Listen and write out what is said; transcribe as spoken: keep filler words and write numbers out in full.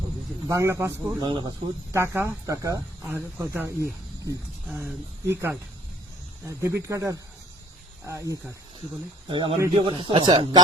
Bangla passport, Bangla passport, টাকা, টাকা, আর কয়টা ইয়ে ই card, debit card আর ই কার্ড, কি বলে? আমার ভিডিও করতেছো? আচ্ছা।